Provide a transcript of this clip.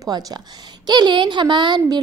Poğaça. Gelin hemen.